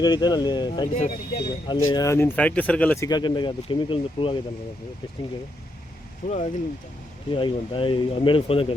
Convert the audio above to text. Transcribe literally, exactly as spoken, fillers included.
ಗಾಡಿ ತಾನೆ ಅಲ್ಲಿ ಫ್ಯಾಕ್ಟ್ರಿ ಅಲ್ಲಿ ನಿನ್ನ ಫ್ಯಾಕ್ಟ್ರಿ ಸರ್ಕಲ್ ಸಿಕ್ಕಾಕೊಂಡಾಗ ಅದು ಕೆಮಿಕಲ್ ಪ್ರೂವ್ ಆಗೈತಲ್ವ ಟೆಸ್ಟಿಂಗ್? ಪ್ರೂವ್ ಆಗಿಲ್ಲ ಅಂತ. ಆಗಿವಂತ ಮೇಡಮ್ ಫೋನ್.